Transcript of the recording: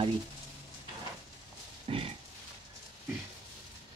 Rí.